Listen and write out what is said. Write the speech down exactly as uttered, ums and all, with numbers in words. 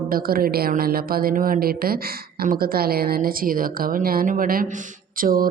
ഫുഡൊക്കെ റെഡി ആവണമല്ലോ. അപ്പോൾ അതിന് വേണ്ടിയിട്ട് നമുക്ക് തലേന്ന് തന്നെ ചെയ്ത് വെക്കാം. അപ്പോൾ ഞാനിവിടെ ചോറ്.